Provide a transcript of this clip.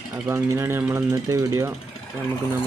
അപ്പോൾ അങ്ങനെയാണ് നമ്മൾ ഇന്നത്തെ വീഡിയോ. നമുക്ക്.